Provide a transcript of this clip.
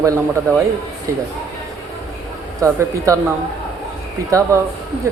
Mobile নাম্বারটা দেওয়াই ঠিক আছে। তারপরে পিতার নাম, পিতা বা যে।